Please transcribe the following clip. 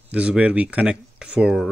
This is where we connect for